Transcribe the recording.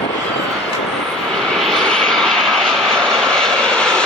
(no speech)